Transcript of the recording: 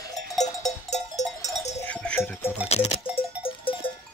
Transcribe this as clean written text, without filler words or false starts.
Şunu şöyle kapatayım.